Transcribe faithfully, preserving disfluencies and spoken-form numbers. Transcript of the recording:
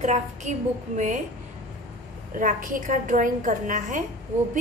Craft की book में राखी का ड्राइंग करना है, वो भी।